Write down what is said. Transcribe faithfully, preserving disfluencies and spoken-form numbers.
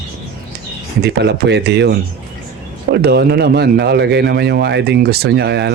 Hindi pala pwede yun. Although ano naman, nakalagay naman yung mga I D gusto niya, kaya.